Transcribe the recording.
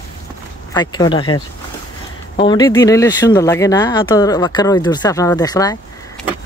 পাখিও ডাকের। অমনি দিন অইলে সুন্দর লাগে না, অত বাক্কা রইদ উঠছে, আপনারা দেখরায়।